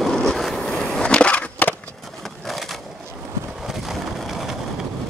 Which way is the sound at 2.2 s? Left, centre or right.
Centre.